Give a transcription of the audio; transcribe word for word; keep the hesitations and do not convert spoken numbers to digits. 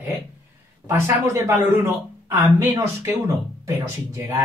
¿Eh? Pasamos del valor uno a menos que uno, pero sin llegar.